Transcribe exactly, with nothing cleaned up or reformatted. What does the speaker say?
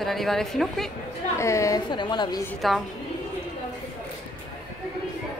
Per arrivare fino qui eh, faremo la visita.